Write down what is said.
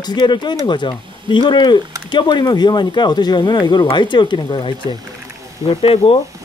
두 개를 껴있는 거죠. 근데 이거를 껴버리면 위험하니까 어떤 식으로 하면 이거를 Y잭을 끼는 거예요. Y잭. 이걸 빼고.